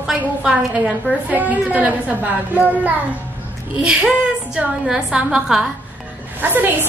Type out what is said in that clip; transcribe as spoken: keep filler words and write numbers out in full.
Ukay-ukay, ayan, perfect dito talaga sa Baguio. Mama. Yes, Jonah, sama ka. Asan na yung